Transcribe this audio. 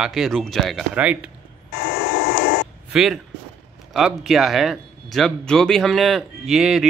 आके रुक जाएगा, राइट। फिर अब क्या है, जब जो भी हमने ये।